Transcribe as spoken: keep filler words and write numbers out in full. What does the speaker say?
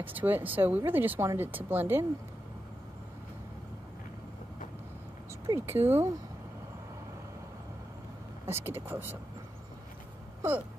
Next to it, so we really just wanted it to blend in. It's pretty cool. Let's get a close up. Huh.